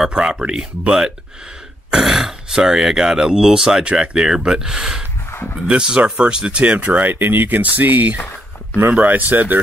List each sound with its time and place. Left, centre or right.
0.1 s speech: centre
6.6 s speech: right